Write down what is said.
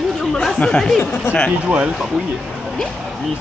Dia merasa tadi. Ni jual RM40. Ni? Ni.